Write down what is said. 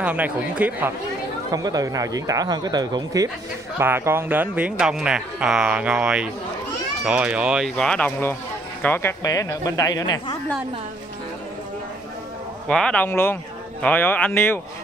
Hôm nay khủng khiếp thật, không có từ nào diễn tả hơn cái từ khủng khiếp. Bà con đến viếng đông nè, ngồi, trời ơi quá đông luôn. Có các bé nữa, bên đây nữa nè. Quá đông luôn. Trời ơi anh yêu.